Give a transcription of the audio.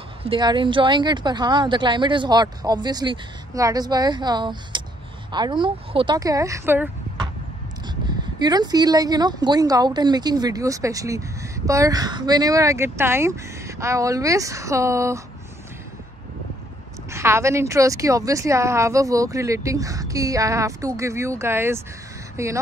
They are enjoying it. पर हाँ, the climate is hot obviously, that is why I don't know होता क्या है, पर you don't feel like going out and making videos especially. But whenever I get time, I always have an interest कि obviously I have a work relating कि I have to give you guys.